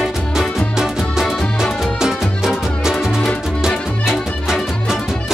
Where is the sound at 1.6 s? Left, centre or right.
Centre.